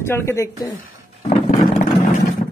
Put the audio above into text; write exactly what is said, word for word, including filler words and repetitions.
चढ़ के देखते हैं।